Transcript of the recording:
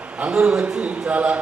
అందరూ వచ్చి చాలా.